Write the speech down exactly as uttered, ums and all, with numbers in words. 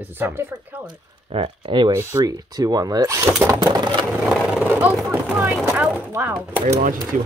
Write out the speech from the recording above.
It's atomic. Different color. Alright, anyway, three, two, one, let it. Oh, for crying out loud. Are you launching too